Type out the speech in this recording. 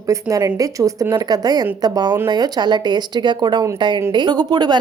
చూపిస్తున్నారండి. చూస్తున్నారు కదా ఎంత బాగున్నాయో, చాలా టేస్టీగా కూడా ఉంటాయండి. మురుగుపూడి.